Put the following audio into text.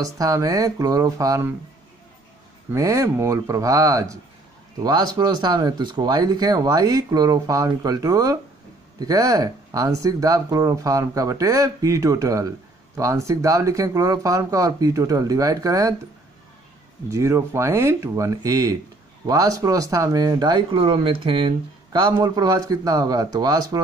अवस्था में क्लोरोफार्म में मोल प्रभाज, तो वाष्प अवस्था में तो इसको वाई लिखें, Y chloroform equal to, ठीक है, आंशिक दाब क्लोरोफार्म का बटे पी टोटल। तो आंशिक दाब लिखें क्लोरोफार्म का और P total divide करें तो 0.18। वाष्प अवस्था में डाइक्लोरोमेथेन का मोल प्रभाज कितना होगा, तो वाष्प।